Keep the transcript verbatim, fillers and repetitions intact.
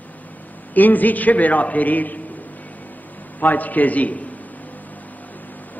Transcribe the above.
Ինձի չի վերաբերիր, բայց քեզի։